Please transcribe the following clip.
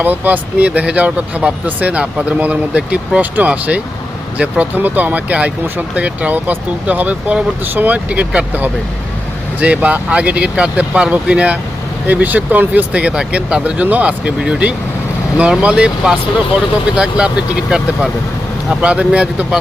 Travel pass নিয়ে দেখে যাওয়ার কথা ভাবতেছেন, আপনাদের মনের মধ্যে একটি প্রশ্ন আসে যে প্রথমত আমাকে হাইকমিশন থেকে ট্রাভেল পাস তুলতে হবে, পরবর্তী সময় টিকিট কাটতে হবে, যে বা আগে টিকিট কাটতে পারবো কিনা, এই বিষয়ে কনফিউজ থেকে থাকেন, তাদের জন্য আজকে ভিডিওটি। নর্মালি পাসপোর্টের ফটোকপি থাকলে আপনি টিকিট কাটতে পারবেন। আপনাদের মেয়াদিত।